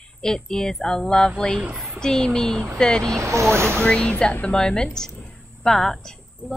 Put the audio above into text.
It is a lovely steamy 34 degrees at the moment, but